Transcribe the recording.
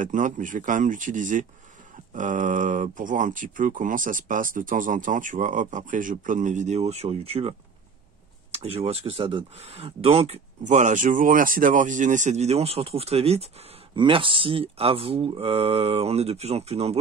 Note, mais je vais quand même l'utiliser pour voir un petit peu comment ça se passe de temps en temps, tu vois. Hop, après je upload mes vidéos sur YouTube et je vois ce que ça donne. Donc voilà, je vous remercie d'avoir visionné cette vidéo. On se retrouve très vite. Merci à vous. On est de plus en plus nombreux.